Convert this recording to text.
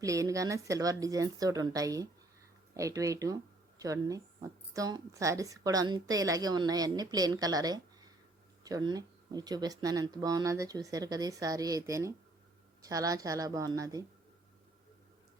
ప్లెయిన్గానే silver designs తోటి ఉంటాయి. Light weight చూడండి. మొత్తం శారీస్ కూడా అంతా ఇలాగే ఉన్నాయి, అన్నీ ప్లెయిన్ కలరే. చూడండి, మీకు చూపిస్తున్నాను ఎంత బాగున్నదో చూసారు కదా ఈ శారీ అయితేని చాలా చాలా బాగున్నది.